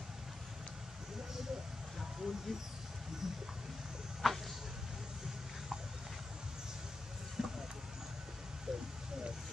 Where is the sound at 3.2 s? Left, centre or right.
Centre.